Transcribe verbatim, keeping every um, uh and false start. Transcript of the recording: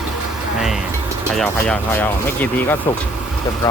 นี่เขย่าเขย่าเขย่าไม่กี่ทีก็สุกเรียบร้อย